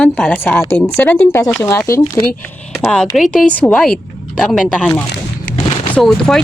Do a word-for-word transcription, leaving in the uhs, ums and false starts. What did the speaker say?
Para sa atin. seventeen pesos yung ating three, uh, Great Taste White ang bentahan natin. So, for